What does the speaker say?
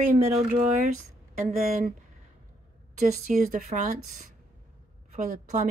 Three middle drawers, and then just use the fronts for the plumbing.